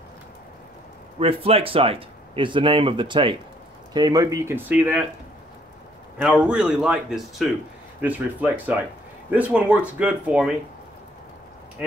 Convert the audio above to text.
Reflexite is the name of the tape. Okay, maybe you can see that. And I really like this too, this Reflexite. This one works good for me.